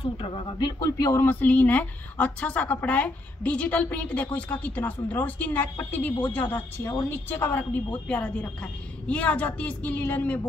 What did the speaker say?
Suit रहेगा, बिल्कुल pure muslin है, अच्छा सा कपड़ा है। डिजिटल प्रिंट देखो इसका कितना सुंदर है और इसकी नेक पट्टी भी बहुत ज्यादा अच्छी है और नीचे का वर्क भी बहुत प्यारा दे रखा है। ये आ जाती है इसकी लीलन में।